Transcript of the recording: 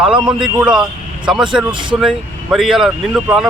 చాలామంది కూడా సమస్యలు వస్తున్నాయి. మరి ఇలా నిండు ప్రాణం.